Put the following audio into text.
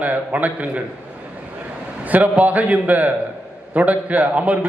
வணக்கங்கள். சிறப்பாக இந்த தொடக்க அமர்வு.